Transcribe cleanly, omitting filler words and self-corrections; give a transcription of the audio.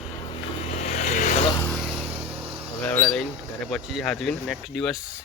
ચલો, હવે હવે લઈને ઘરે પહોંચી જઈએ હાજવીને. નેક્સ્ટ દિવસ.